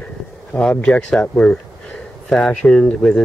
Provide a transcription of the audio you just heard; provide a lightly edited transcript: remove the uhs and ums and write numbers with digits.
Objects that were fashioned within